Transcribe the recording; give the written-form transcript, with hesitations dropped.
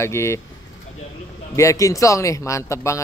Lagi biar kinclong nih, mantep banget.